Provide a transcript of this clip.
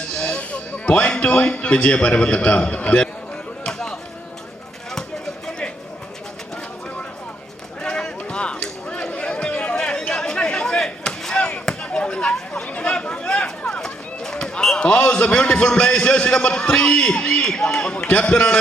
Point to Vijaya Paravanthatta. Oh, it's a beautiful play. Jersey number 3. Captain ആണ്.